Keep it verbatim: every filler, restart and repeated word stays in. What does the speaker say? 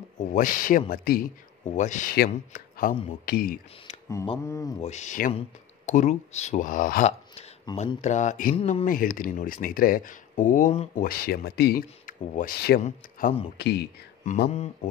ವಶ್ಯಮತಿ ವಶ್ಯಂ ಹಮುಖಿ ಮಂ ವಶ್ಯಂ ಕುರು ಸ್ವಾಹ. ಮಂತ್ರ ಇನ್ನೊಮ್ಮೆ ಹೇಳ್ತೀನಿ ನೋಡಿ ಸ್ನೇಹಿತರೆ. ಓಂ ವಶ್ಯಮತಿ ವಶ್ಯಂ ಹಮುಖಿ ಮಂ.